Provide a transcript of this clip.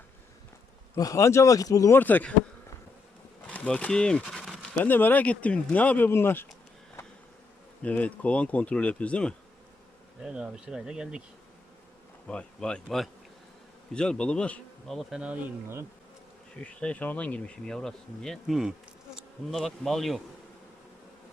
Oh, anca vakit buldum ortak. Bakayım. Ben de merak ettim. Ne yapıyor bunlar? Evet, kovan kontrol yapıyoruz değil mi? Evet abi, sırayla geldik. Vay vay vay. Güzel balı var. Balı fena değil bunların. Şu işte sonradan girmişim yavru atsın diye. Bunda bak bal yok.